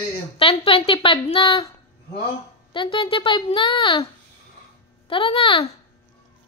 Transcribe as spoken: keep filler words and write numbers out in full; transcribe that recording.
ten twenty-five na. Huh? ten twenty-five na. Tara na.